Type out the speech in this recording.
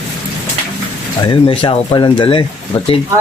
Ayun, may sako pa ng dala eh. Kapatid.